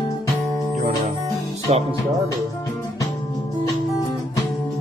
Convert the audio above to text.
You want to stop and start, or?